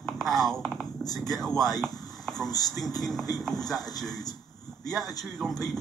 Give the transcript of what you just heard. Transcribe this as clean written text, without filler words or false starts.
How to get away from stinking people's attitude. The attitude on people.